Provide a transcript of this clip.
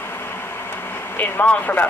In mom for about